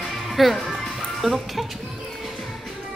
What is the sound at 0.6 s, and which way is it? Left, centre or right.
Music, centre.